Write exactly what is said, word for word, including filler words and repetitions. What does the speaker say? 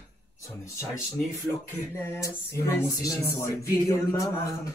So eine scheiß Schneeflocke. Immer muss ich in so ein Video mitmachen.